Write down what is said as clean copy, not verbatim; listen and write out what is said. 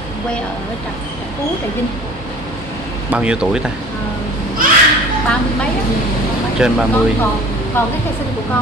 Quê ở Trà Phú, Trà Vinh. Bao nhiêu tuổi ta? 30 mấy á. Trên 30. Còn cái khai sinh của con.